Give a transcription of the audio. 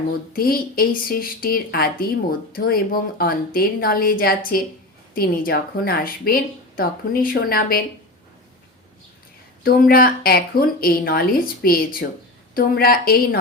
মধ্যেই এই সৃষ্টির আদি, মধ্য এবং অন্তের নলেজ আছে। তিনি যখন আসবেন তখনই শোনাবেন। তোমরা এখন এই নলেজ পেয়েছ। তোমরা এই